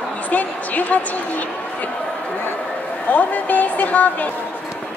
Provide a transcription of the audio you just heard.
2018にホームベース方面。